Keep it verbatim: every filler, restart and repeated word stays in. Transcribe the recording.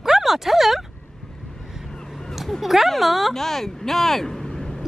Grandma, tell him. Grandma. No, no.